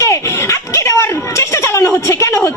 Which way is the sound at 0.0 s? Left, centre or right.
Left.